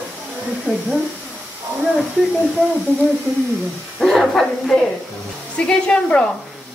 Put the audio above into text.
Kush e bën? Ja, si ka qenë të bëjë të mirë. Faleminderit. Si ke qenë bro?